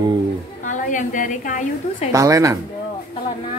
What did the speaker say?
Kalau yang dari kayu tuh sendok. Talenan. Telenan.